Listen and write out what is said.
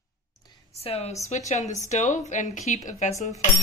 So switch on the stove and keep a vessel for